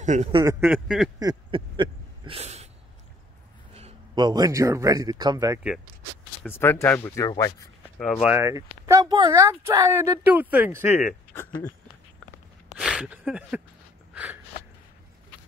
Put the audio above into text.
Well, when you're ready to come back in and spend time with your wife. I'm like, don't worry, I'm trying to do things here.